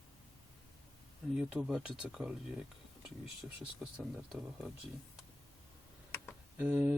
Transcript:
YouTube'a czy cokolwiek. Oczywiście wszystko standardowo chodzi.